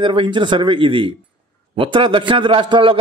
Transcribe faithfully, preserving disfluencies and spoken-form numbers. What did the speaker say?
నిర్వహించిన సర్వే ఇది. ఉత్తర దక్షిణాది రాష్ట్రాల్లో.